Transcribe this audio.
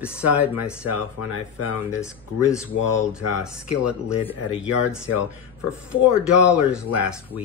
Beside myself when I found this Griswold skillet lid at a yard sale for $4 last week.